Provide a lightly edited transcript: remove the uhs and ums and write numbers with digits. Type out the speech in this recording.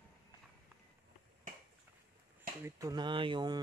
So ito na yung